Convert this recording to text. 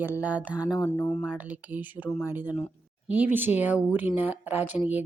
ಎಲ್ಲ ದಾನವನ್ನು ಮಾಡಲಿಕ್ಕೆ ಶುರು ಮಾಡಿದನು. ಈ ವಿಷಯ ಊರಿನ ರಾಜನಿಗೆ.